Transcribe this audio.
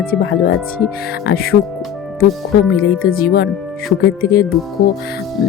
আছি, ভালো আছি। আর সুখ দুঃখ মিলেই তো জীবন, সুখের থেকে দুঃখ।